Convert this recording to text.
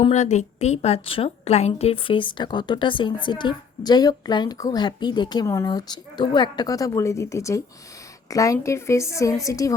তোমরা দেখতেই পাচ্ছ ক্লায়েন্টের ফেসটা কতটা সেন্সিটিভ। যাই হোক, ক্লায়েন্ট খুব হ্যাপি দেখে মনে হচ্ছে। তবু একটা কথা বলে দিতে চাই, ক্লায়েন্টের ফেস সেন্সিটিভ।